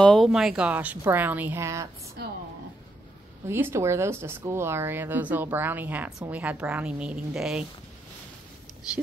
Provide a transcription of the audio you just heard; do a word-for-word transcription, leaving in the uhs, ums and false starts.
Oh my gosh, brownie hats. Oh. We used to wear those to school, Aria, those little brownie hats when we had brownie meeting day. She's